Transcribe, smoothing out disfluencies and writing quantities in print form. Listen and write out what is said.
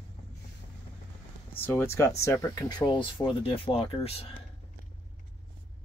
So it's got separate controls for the diff lockers.